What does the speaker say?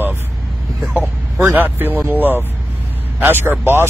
Love. No, we're not feeling the love. Ask our boss.